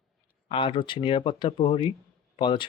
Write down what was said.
আর হচ্ছে নিরাপত্তা প্রহরী, পদ হচ্ছে।